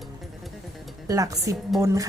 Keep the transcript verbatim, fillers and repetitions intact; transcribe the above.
หลักสิบบน